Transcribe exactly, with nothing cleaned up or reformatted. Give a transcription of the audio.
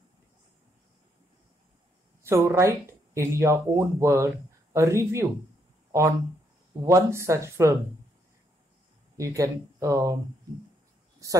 So write in your own word a review on one such film. You can um,